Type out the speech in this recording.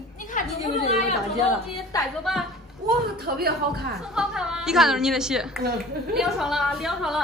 你看中不中啊？大姐了，给你带着吧。哇，特别好看，很好看吗？一看就是你的鞋。两双了，两双了。